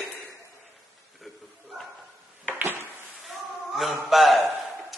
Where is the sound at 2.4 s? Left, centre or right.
Right.